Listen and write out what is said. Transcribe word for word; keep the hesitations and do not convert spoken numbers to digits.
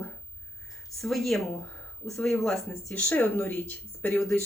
Своєму, у своїй власності ще одну річ з періодичного.